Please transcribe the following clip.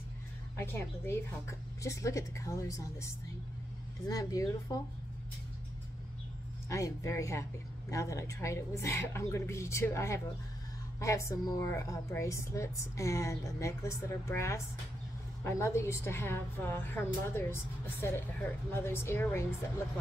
I can't believe how, just look at the colors on this thing. Isn't that beautiful? I am very happy now that I tried it with that. I'm going to be too. I have some more bracelets and a necklace that are brass. My mother used to have her mother's, a set of her mother's earrings that look